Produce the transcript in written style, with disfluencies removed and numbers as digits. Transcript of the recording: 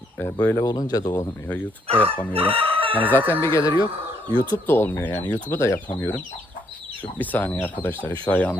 Böyle olunca da olmuyor. YouTube'da yapamıyorum. Hani zaten bir gelir yok. YouTube'da olmuyor yani. YouTube'u da yapamıyorum. Şu bir saniye arkadaşlar, şu ayağımı.